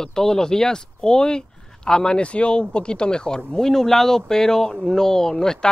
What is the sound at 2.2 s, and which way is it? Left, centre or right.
Speech, left.